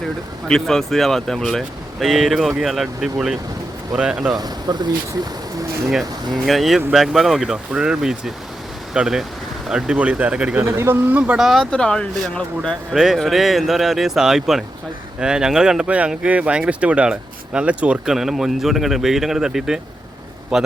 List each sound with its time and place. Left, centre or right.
0.4 s speech: centre
4.3 s speech: right
6.3 s speech: centre
10.8 s speech: right
11.3 s speech: centre
11.6 s speech: centre
12.9 s speech: centre
18.0 s speech: centre